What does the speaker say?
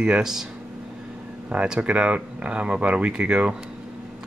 I took it out about a week ago.